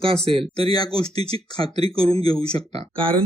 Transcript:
असेल तर या गोष्टीची खात्री करून घेऊ शकता, कारण.